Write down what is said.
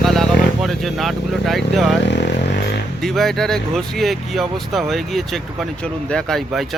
লাগাবার পরে যে নাটগুলো টাইট দেওয়া হয়, ডিভাইডারে ঘষিয়ে কি অবস্থা হয়ে গিয়েছে একটুখানি চলুন দেখাই। বাই।